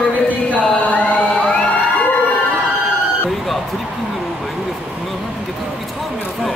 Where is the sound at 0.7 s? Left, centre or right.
Left.